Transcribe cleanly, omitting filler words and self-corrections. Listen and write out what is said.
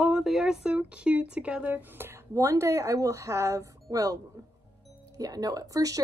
Oh, they are so cute together. One day I will have, well, yeah, no, for sure.